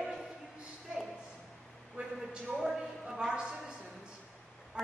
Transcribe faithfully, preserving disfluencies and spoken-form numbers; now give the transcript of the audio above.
Few states where the majority of our citizens are.